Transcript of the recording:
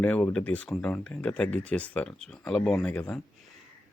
ఒకటి తీసుకుంటామంటే ఇంకా తగ్గించేస్తారు. అలా బాగున్నాయి కదా.